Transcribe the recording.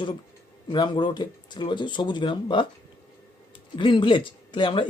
ছোটো গ্রাম গড়ে ওঠে, সেগুলো হচ্ছে সবুজ গ্রাম বা গ্রিন ভিলেজ। তাহলে আমরা।